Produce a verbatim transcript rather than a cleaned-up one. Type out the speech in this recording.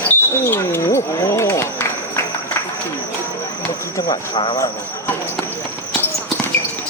โอ้โห เมื่อกี้จังหวะช้ามากเลย